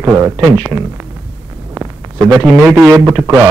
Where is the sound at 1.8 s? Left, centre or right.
Right.